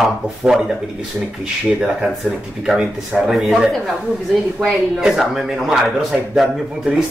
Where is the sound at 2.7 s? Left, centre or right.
Centre.